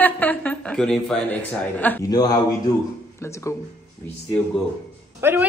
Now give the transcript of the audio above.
Couldn't find excited. You know how we do. Let's go. We still go. By the way,